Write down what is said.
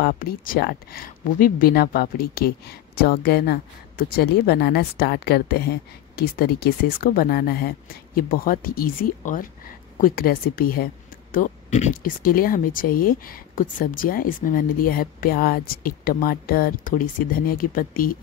पापड़ी चाट, वो भी बिना पापड़ी के। चौंक गए ना? तो चलिए बनाना स्टार्ट करते हैं किस तरीके से इसको बनाना है। ये बहुत ही इजी और क्विक रेसिपी है। तो इसके लिए हमें चाहिए कुछ सब्जियां। इसमें मैंने लिया है प्याज, एक टमाटर, थोड़ी सी धनिया की पत्ती,